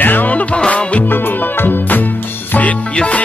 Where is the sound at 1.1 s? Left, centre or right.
Left.